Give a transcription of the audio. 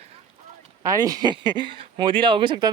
आणि मोदीला बघू शकता.